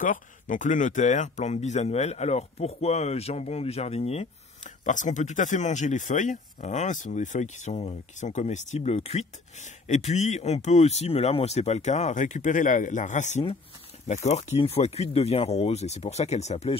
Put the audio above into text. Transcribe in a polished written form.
D'accord? Donc le notaire, plante bisannuelle. Alors pourquoi jambon du jardinier? Parce qu'on peut tout à fait manger les feuilles, hein, ce sont des feuilles qui sont comestibles, cuites. Et puis on peut aussi, mais là moi c'est pas le cas, récupérer la racine, d'accord, qui une fois cuite devient rose. Et c'est pour ça qu'elle s'appelait